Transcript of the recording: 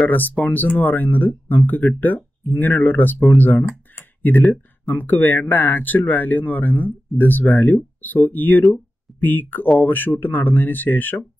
Response എന്ന് പറയുന്നത് നമുക്ക് കിട്ടുക ഇങ്ങനെയുള്ള റെസ്പോൺസ് ആണ്. ഇതിൽ നമുക്ക് വേണ്ട ആക്ച്വൽ വാല്യൂ എന്ന് പറയുന്നത് this value. So ഈ ഒരു പീക്ക് ഓവർഷൂട്ട് നടന്നതിന് ശേഷം